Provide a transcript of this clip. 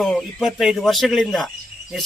25 ವರ್ಷಗಳಿಂದ.